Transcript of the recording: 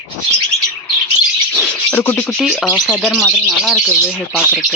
ஒரு குட்டி குட்டி ஃபெதர் மாதிரி நல்லா இருக்குது இவைகள் பார்க்குறதுக்கு.